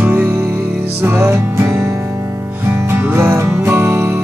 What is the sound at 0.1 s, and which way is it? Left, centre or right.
Music, right.